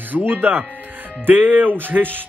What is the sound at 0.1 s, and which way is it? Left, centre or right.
Speech, right.